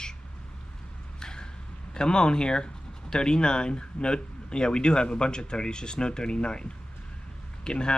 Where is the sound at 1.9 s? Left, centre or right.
Left.